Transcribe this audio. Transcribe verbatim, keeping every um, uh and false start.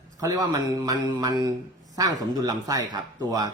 เขาเรียกว่ามันมันมันสร้างสมดุลลำไส้ครับ ตัว